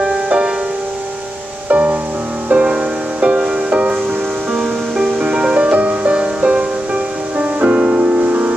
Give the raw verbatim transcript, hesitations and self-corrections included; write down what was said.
(no speech)